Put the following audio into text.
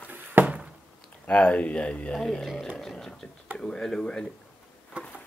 Ay ay ay ay. Ugu celi, ugu celi.